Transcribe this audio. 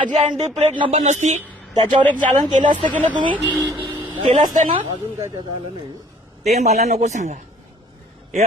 माझी ND plate number नसती, त्याच्यावर एक चालन केलं असतं की नाही तुम्ही? केलं असतं ना? अजून काय त्यात आलं नाही. ते मला नको सांगा. हे.